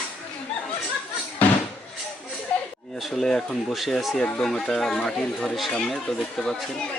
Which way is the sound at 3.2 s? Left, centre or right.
Centre.